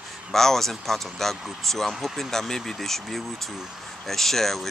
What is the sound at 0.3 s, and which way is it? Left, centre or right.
Speech, centre.